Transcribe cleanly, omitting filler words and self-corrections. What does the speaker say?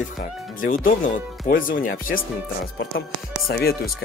Лайфхак. Для удобного пользования общественным транспортом советую.